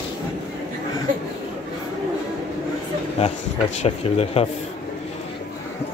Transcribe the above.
Let's check if they have.